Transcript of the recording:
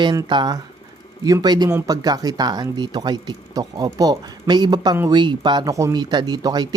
Benta yung pwede mong pagkakitaan dito kay TikTok. Opo, may iba pang way paano kumita dito kay